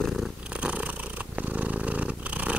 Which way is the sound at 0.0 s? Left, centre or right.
Centre.